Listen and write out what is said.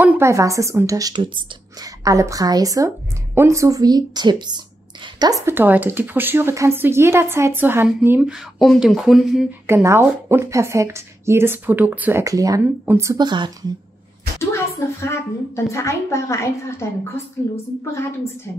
Und bei was es unterstützt. Alle Preise und sowie Tipps. Das bedeutet, die Broschüre kannst du jederzeit zur Hand nehmen, um dem Kunden genau und perfekt jedes Produkt zu erklären und zu beraten. Du hast noch Fragen? Dann vereinbare einfach deinen kostenlosen Beratungstermin.